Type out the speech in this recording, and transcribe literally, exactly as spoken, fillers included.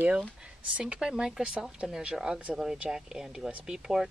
Sync by Microsoft, and there's your auxiliary jack and U S B port.